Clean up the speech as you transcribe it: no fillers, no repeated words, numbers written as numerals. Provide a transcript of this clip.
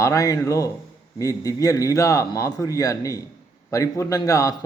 పారాయణలో మీ దివ్య లీలా మాధుర్యాన్ని పరిపూర్ణంగా.